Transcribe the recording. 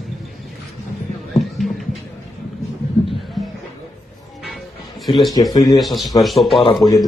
Φίλες και φίλοι, σας ευχαριστώ πάρα πολύ.